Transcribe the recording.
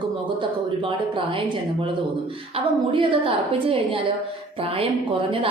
മുഖത്തൊക്കെ ഒരുപാട് പ്രായം ചെന്ന പോലെ തോന്നും. അപ്പം മുടിയൊക്കെ കറുപ്പിച്ച് കഴിഞ്ഞാലോ പ്രായം കുറഞ്ഞതാ.